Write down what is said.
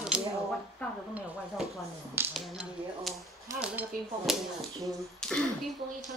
大的都没有外套穿的，还有那个冰风衣啊，冰风衣穿。